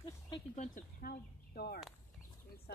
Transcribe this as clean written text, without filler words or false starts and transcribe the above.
Just take a glimpse of how dark inside.